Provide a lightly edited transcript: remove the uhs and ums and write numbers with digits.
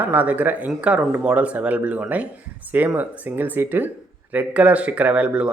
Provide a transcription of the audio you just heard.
నా దగ్గర ఇంకా రెండు మోడల్స్ అవైలబుల్గా ఉన్నాయి. Same single seat, red colour sticker అవైలబుల్గా.